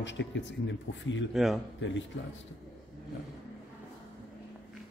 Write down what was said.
Steckt jetzt in dem Profil der Lichtleiste. Ja.